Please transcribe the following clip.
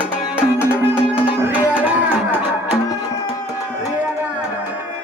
रेडा. रेडा.